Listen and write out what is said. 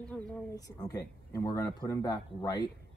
Okay, and we're gonna put him back right.